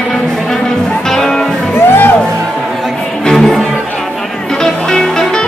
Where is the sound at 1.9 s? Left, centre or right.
Left.